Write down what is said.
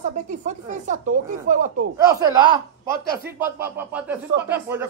Saber quem foi que fez esse ator, quem foi o ator? Eu sei lá, pode ter sido, pode ter sido qualquer coisa.